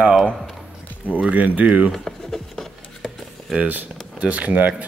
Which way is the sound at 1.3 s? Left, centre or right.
Right.